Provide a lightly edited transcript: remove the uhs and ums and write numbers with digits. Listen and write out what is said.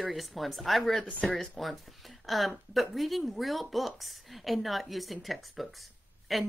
Serious poems. I've read the serious poems, but reading real books and not using textbooks and